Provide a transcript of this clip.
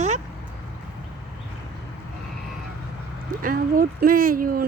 บ อาวุธแม่อยู่